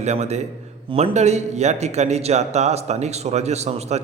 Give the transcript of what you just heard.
जिल्ह्यामध्ये. मंडळी, या ठिकाणी जे आता स्थानिक स्वराज्य संस्था.